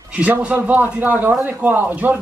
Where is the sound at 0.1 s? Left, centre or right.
Centre.